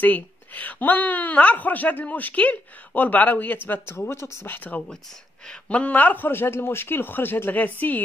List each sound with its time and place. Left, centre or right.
0.0 s a woman's voice: left
4.5 s a woman's voice: left
6.2 s speech: left